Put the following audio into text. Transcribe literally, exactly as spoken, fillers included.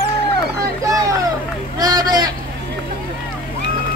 Grab it!